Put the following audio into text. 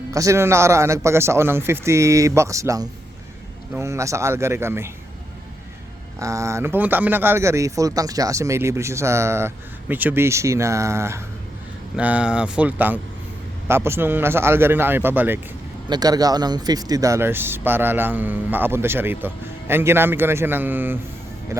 Kasi nung nakaraan, nagpagas ako ng $50 lang nung nasa Calgary kami. Nung pumunta kami ng Calgary, full tank siya kasi may libre siya sa Mitsubishi na full tank. Tapos nung nasa Calgary na kami pabalik, nagkarga ako ng $50 para lang makapunta siya rito. And ginamit ko na siya ng ilang